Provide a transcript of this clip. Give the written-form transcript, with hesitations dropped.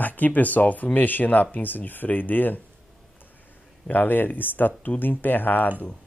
Aqui, pessoal, fui mexer na pinça de freio dele. Galera, está tudo emperrado.